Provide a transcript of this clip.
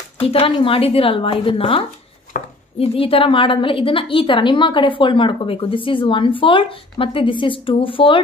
ಈ ಥರ ನೀವು ಮಾಡಿದ್ದೀರಲ್ವಾ, ಇದನ್ನು ಇದು ಈ ಥರ ಮಾಡಾದ್ಮೇಲೆ ಇದನ್ನು ಈ ಥರ ನಿಮ್ಮ ಕಡೆ ಫೋಲ್ಡ್ ಮಾಡ್ಕೋಬೇಕು. This is one fold ಮತ್ತು this is two fold.